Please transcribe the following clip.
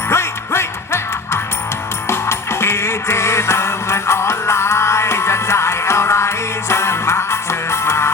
เฮ้ยเฮ้ยเฮ้ย เอเจเติมเงินออนไลน์ จะจ่ายอะไรเชิญมาเชิญมา